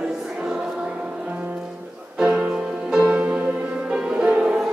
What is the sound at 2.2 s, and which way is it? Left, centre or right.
Music, right.